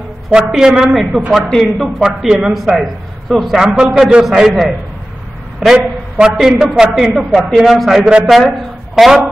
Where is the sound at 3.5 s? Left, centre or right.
Centre.